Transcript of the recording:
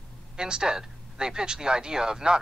Instead, they pitch the idea of not